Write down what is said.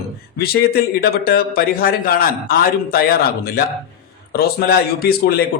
വിഷയത്തിൽ ഇടപെട്ട് പരിഹാരം കാണാൻ ആരും തയ്യാറാകുന്നില്ല. റോസ്മല UP സ്കൂളിലെ.